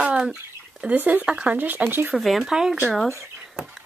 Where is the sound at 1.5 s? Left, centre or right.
Right.